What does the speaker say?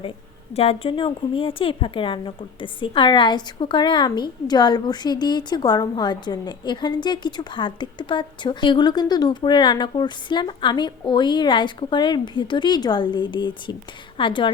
যার জন্য ও ঘুমিয়ে আছে, এই ফাঁকে রান্না করতেছি। আর রাইস কুকারে আমি জল বসিয়ে দিয়েছি গরম হওয়ার জন্য। এখানে যে কিছু ভাত দেখতে পাচ্ছ, এগুলো কিন্তু দুপুরে রান্না করছিলাম, আমি ওই রাইস কুকারের ভিতরেই জল দিয়ে দিয়েছি। আর জল।